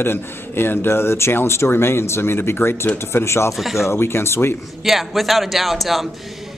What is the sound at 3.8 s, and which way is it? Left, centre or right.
Speech, left.